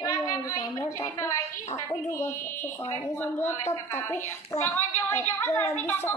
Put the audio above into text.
Di kamar, tapi aku juga sukanya sama laptop, tapi laptopnya lebih.